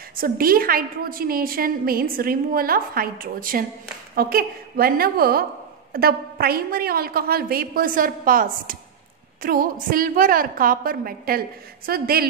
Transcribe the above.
So dehydrogenation means removal of hydrogen. Okay, whenever the primary alcohol vapors are passed through silver or copper metal, so they